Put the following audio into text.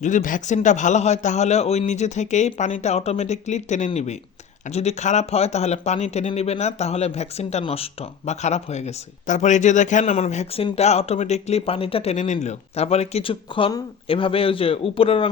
যদি ভ্যাকসিনটা ভালো হয় তাহলে ওই নিজে থেকেই পানিটা অটোমেটিকলি টেনে নেবে, আর যদি খারাপ হয় তাহলে পানি টেনে নেবে না, তাহলে ভ্যাকসিনটা নষ্ট বা খারাপ হয়ে গেছে। তারপরে এই যে দেখেন আমার ভ্যাকসিনটা অটোমেটিকলি পানিটা টেনে নিল। তারপরে কিছুক্ষণ এভাবে ওই যে উপরের